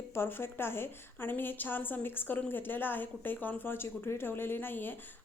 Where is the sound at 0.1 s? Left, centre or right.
Left.